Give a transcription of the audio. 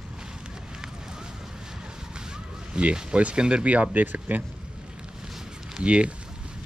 ये। और इसके अंदर भी आप देख सकते हैं ये।